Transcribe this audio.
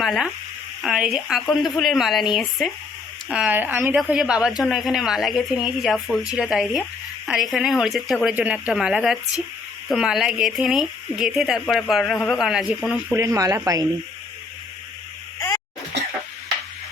মালা, আর এই যে আকন্দ ফুলের মালা নিয়ে এসছে। আর আমি দেখো যে বাবার জন্য এখানে মালা গেঁথে নিয়েছি, যা ফুল ছিল তাই দিয়ে। আর এখানে হরিচাঁদ ঠাকুরের জন্য একটা মালা গাচ্ছি। তো মালা গেঁথে নিই, গেঁথে তারপরে পরানো হবে, কারণ আজকে কোনো ফুলের মালা পাইনি।